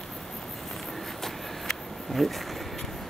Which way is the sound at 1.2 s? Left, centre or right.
Centre.